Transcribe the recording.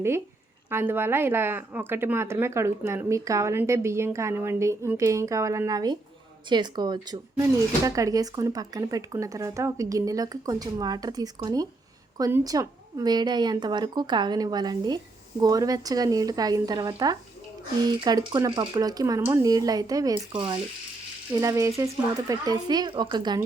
అందువల్ల ఇలా ఒకటి మాత్రమే కడుగుతున్నాను. మీకు కావాలంటే బియ్యం కానివ్వండి, ఇంకేం కావాలన్నా అవి చేసుకోవచ్చు. నీట్గా కడిగేసుకొని పక్కన పెట్టుకున్న తర్వాత ఒక గిన్నెలోకి కొంచెం వాటర్ తీసుకొని కొంచెం వేడి అయ్యేంత వరకు కాగనివ్వాలండి. గోరువెచ్చగా నీళ్లు కాగిన తర్వాత ఈ కడుక్కున్న పప్పులోకి మనము నీళ్ళు అయితే వేసుకోవాలి. ఇలా వేసేసి మూత పెట్టేసి ఒక గంట.